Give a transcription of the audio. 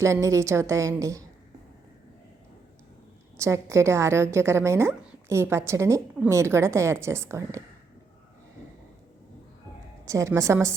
అన్నీ రీచ్ అవుతాయండి. చక్కటి ఆరోగ్యకరమైన ఈ పచ్చడిని మీరు కూడా తయారు చేసుకోండి. చర్మ సమస్య.